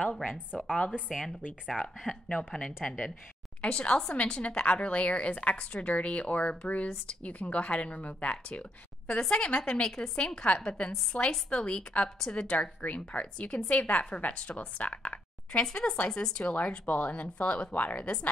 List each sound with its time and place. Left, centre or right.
0.0 s a woman's voice: left
1.0 s a woman's voice: centre; by 15.6 s left
15.6 s a woman's voice: centre
16.5 s a woman's voice: left